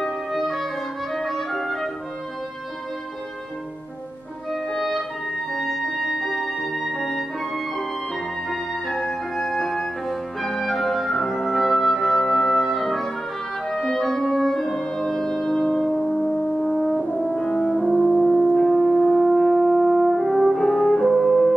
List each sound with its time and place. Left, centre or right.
0.0 s music: centre
1.1 s clarinet: centre
4.7 s music: centre
13.7 s clarinet: centre
14.3 s brass instrument: centre
16.6 s french horn: centre
17.3 s french horn: left
17.7 s french horn: centre
18.1 s music: centre